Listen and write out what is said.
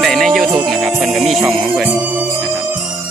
ได้ใน YouTube นะครับเพิ่นก็มีช่องของเพิ่นนะครับ